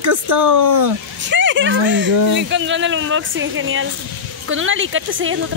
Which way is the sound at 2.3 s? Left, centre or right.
Right.